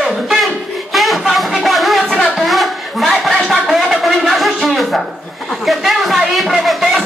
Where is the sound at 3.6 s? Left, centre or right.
Centre.